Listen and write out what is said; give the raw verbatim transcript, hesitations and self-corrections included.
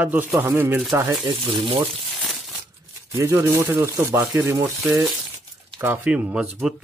दोस्तों हमें मिलता है एक रिमोट। ये जो रिमोट है दोस्तों बाकी रिमोट से काफ़ी मजबूत।